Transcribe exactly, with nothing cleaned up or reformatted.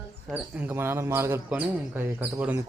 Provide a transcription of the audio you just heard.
సరే, ఇంకా మా నాన్న మాల కలుపుకొని ఇంకా ఈ కట్టుబడి ఉంది.